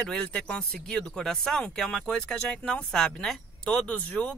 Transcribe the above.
Ele ter conseguido o coração, que é uma coisa que a gente não sabe, né? Todos julgam.